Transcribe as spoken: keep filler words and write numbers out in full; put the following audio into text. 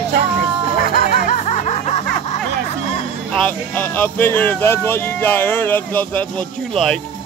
I, I, I figured if that's what you got her, that's because that's what you like.